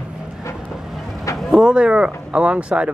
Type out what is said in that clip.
Although they are alongside of